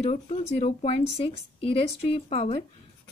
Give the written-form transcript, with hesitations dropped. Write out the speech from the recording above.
To 0.6 e raise to power.